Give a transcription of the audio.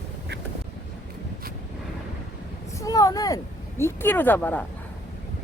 숭어는 이끼로 잡아라.